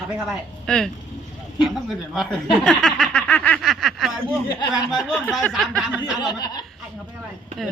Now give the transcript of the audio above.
เอาไปเข้าไป เออ ถามทำเงินเห็นว่า บ่ายโมงแฟนบ่ายโมงบ่าย 3 ถามมันสามรอบไอ้เข้าไปเข้าไป เออ